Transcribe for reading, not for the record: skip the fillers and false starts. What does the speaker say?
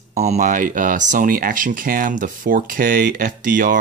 On my Sony Action Cam, the 4K FDR